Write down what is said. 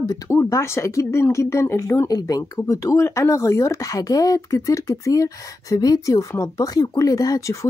بتقول بعشق جدا جدا اللون ال pink، وبتقول أنا غيرت حاجات كتير كتير في بيتي وفي مطبخي، وكل ده هتشوفوه.